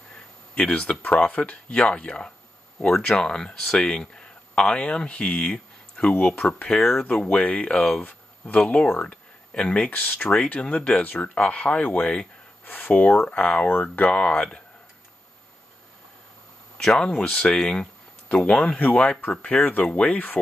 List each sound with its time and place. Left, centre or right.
0.1 s speech: centre
2.9 s speech: centre
6.8 s speech: centre
7.1 s speech: left
8.0 s speech: left
10.2 s speech: centre
12.6 s speech: left
13.3 s speech: centre
16.7 s speech: centre; by 20.3 s left